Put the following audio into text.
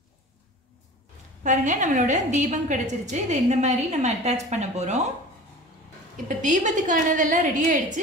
பாருங்க, நம்மளோட தீபம் கிடைச்சிருச்சு. இதை இந்த மாதிரி நம்ம அட்டாச் பண்ண போறோம். இப்போ தீபத்துக்கானதெல்லாம் ரெடி ஆயிடுச்சு.